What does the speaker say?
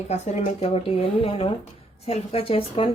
కసూరి మెతి ఒకటి, ఇవన్నీ నేను సెల్ఫ్గా చేసుకొని.